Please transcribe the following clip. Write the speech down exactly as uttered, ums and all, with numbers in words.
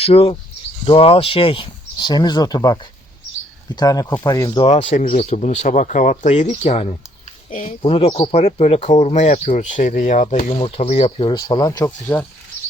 Şu doğal şey, semizotu bak. Bir tane koparayım. Doğal semizotu. Bunu sabah kahvaltıda yedik ya hani. Evet. Bunu da koparıp böyle kavurma yapıyoruz. Şeyde yağda yumurtalı yapıyoruz falan. Çok güzel.